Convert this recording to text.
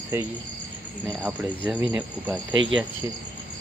થઈ ગઈ ને આપણે જમીને ઊભા થઈ ગયા છીએ.